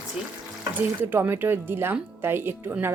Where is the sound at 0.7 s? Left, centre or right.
Right.